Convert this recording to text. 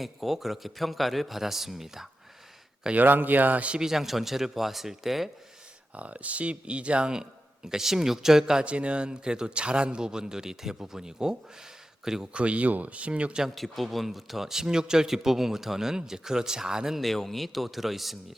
했고 그렇게 평가를 받았습니다. 그러니까 열왕기하 12장 전체를 보았을 때 12장 그러니까 16절까지는 그래도 잘한 부분들이 대부분이고, 그리고 그 이후 16장 뒷부분부터 16절 뒷부분부터는 이제 그렇지 않은 내용이 또 들어 있습니다.